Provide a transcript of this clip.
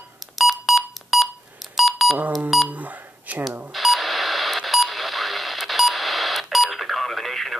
Channel. Is the combination of